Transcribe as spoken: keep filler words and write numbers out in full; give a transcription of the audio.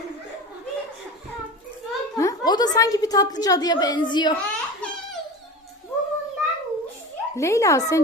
Ha? O da sanki bir tatlı cadıya benziyor. Leyla sen.